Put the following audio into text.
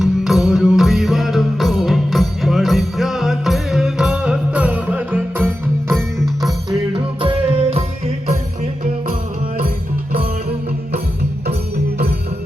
ഒരു വരുന്നു പടിഞ്ഞാറ്റ് നാത്തമനം കണ്ട് ഏഴുപേര് കന്യകമാര് പാടും.